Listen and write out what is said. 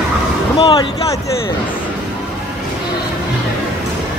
Come on, you got this.